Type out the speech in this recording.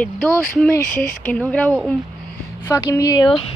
2 meses que no grabo un fucking video.